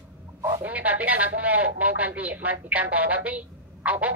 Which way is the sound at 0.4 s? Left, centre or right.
Right.